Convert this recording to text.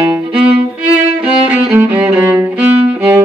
(no speech)